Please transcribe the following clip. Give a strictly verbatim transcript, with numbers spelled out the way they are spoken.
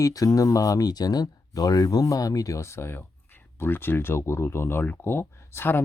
듣는 마음이 이제는 넓은 마음이 되었어요. 물질적으로도 넓고 사람.